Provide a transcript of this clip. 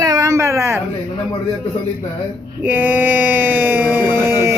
La va a embarrar. Dale, una mordida tú solita, ¿eh? Yeah.